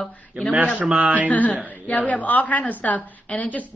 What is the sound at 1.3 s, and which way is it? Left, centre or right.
A woman's voice, left.